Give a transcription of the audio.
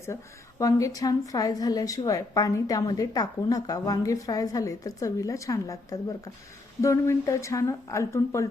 वांगे छान फ्राय झाल्याशिवाय पाणी त्यामध्ये टाकू नका. वांगे फ्राय झाले तर चवीला छान लागतात बरं का. 2 मिनटं छान आलटून पलटून.